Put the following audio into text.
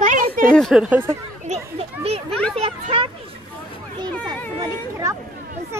Vill du säga tack? Så var det kropp. Och sen